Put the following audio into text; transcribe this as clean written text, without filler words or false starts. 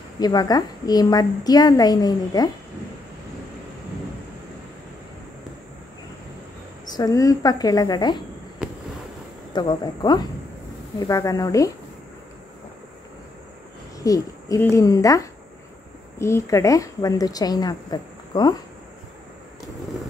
ಇವಾಗ ಈ ಮಧ್ಯ ಲೈನ್ ಏನಿದೆ ಸ್ವಲ್ಪ ಕೆಳಗಡೆ ತಗೋಬೇಕು. ಇವಾಗ ನೋಡಿ, ಹೀಗೆ ಇಲ್ಲಿಂದ ಈ ಕಡೆ ಒಂದು ಚೈನ್ ಹಾಕಬೇಕು.